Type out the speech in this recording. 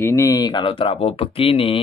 Ini kalau trafo begini,